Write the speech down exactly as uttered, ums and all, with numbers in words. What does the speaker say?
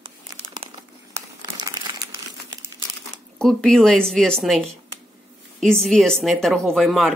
Купила известной, известной торговой марки.